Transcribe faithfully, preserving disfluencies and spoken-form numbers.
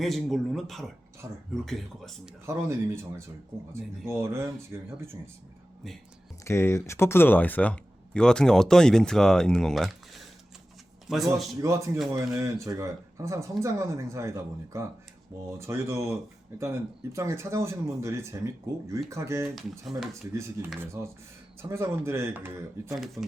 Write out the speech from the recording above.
정해진 걸로는 팔월 팔월. 이렇게 될 것 같습니다. 팔월은 이미 정해져 있고 아직 네네. 유월은 지금 협의 중에 있습니다. 네. 이렇게 슈퍼푸드가 나와 있어요. 이거 같은 경우 어떤 이벤트가 있는 건가요? 이거, 이거 같은 경우에는 저희가 항상 성장하는 행사이다 보니까 뭐 저희도 일단은 입장에 찾아오시는 분들이 재밌고 유익하게 좀 참여를 즐기시기 위해서 참여자분들의 그 입장객분들.